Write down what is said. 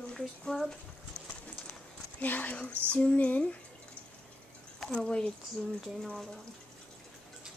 Builders Club. Now I will zoom in. Oh wait, it's zoomed in all the way.